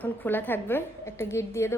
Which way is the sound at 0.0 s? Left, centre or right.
Centre.